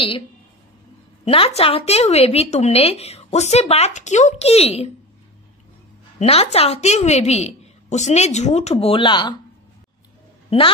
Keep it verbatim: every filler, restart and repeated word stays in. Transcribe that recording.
ना चाहते हुए भी तुमने उससे बात क्यों की? ना चाहते हुए भी उसने झूठ बोला। ना।